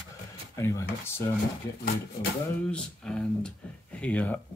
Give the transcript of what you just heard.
Anyway, let's get rid of those, and here